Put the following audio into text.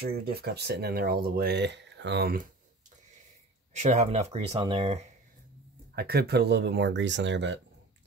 Sure your diff cup's sitting in there all the way. Should have enough grease on there. I could put a little bit more grease on there, but